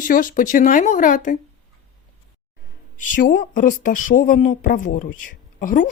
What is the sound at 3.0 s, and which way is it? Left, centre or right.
A woman's voice, left.